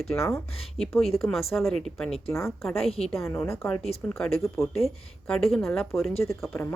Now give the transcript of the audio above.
இப்போது இதுக்கு மசாலா ரெடி பண்ணிக்கலாம். கடாய் ஹீட் ஆனோன்னா 1/4 டீஸ்பூன் கடுகு போட்டு கடுகு நல்லா பொரிஞ்சதுக்கப்புறமா.